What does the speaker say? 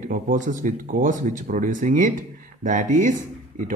Opposes with cause which producing it, that is, it.